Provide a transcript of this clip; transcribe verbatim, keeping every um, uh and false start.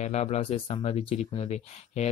Kerala Blasters സമ്മതിച്ചിരിക്കുന്നത്.